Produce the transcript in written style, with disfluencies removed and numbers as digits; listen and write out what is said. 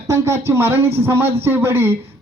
రక్తం కార్చి మరణించి సమాధి చేయబడి.